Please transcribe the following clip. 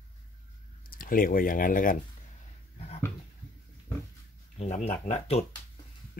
เรียกว่าอย่างนั้นแล้วกัน นะครับ น้ำหนักณจุด